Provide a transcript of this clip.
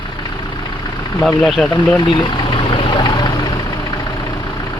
അഭിലാഷേട്ടന്റെ വണ്ടിയിൽ.